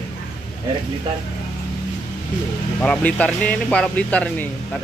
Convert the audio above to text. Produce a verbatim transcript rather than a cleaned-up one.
Erek Blitar. Balap Blitar ini, ini balap Blitar ini. Tapi